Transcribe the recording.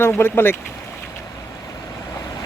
Balik-balik.